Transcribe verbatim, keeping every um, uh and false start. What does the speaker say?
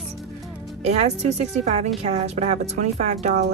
It has two sixty-five in cash, but I have a twenty-five dollar.